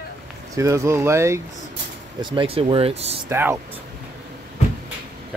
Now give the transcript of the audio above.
See those little legs? This makes it where it's stout.